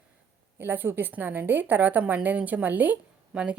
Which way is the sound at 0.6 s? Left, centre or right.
Right.